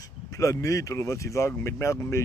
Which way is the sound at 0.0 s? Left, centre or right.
Left.